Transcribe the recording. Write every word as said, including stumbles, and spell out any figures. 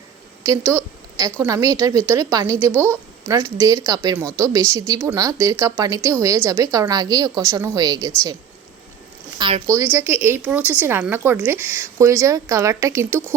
কিন্তু এখন আমি এটার ভেতরে পানি দেব আপনার দেড় কাপের মতো, বেশি দিব না, দেড় কাপ পানিতে হয়ে যাবে, কারণ আগেই কষানো হয়ে গেছে। আর কলিজাকে এই প্রসেসে রান্না করলে কলিজার কালারটা কিন্তু খুব।